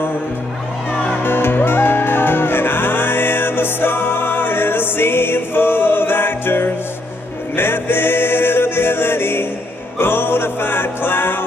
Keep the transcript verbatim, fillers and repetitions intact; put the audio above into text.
And I am a star in a scene full of actors with method, ability, bona fide clout.